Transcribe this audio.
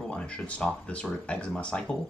And it should stop the sort of eczema cycle.